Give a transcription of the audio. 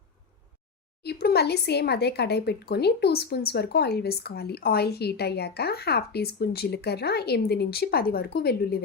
ఇప్పుడు మళ్ళీ సేమ్ అదే కడాయి పెట్టుకొని 2 స్పూన్స్ వరకు ఆయిల్ వేసుకోవాలి. ఆయిల్ హీట్ అయ్యాక half tea spoon జీలకర్ర, 8 నుంచి 10 వరకు వెల్లుల్లి.